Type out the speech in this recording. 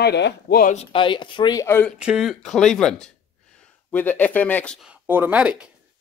Motor was a 302 Cleveland with the FMX automatic.